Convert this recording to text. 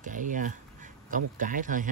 Cái có một cái thôi ha.